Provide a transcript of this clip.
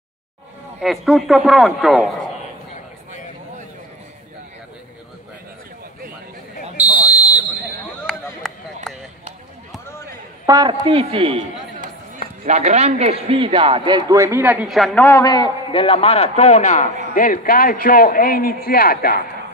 È tutto pronto. Partiti! La grande sfida del 2019 della maratona del calcio è iniziata.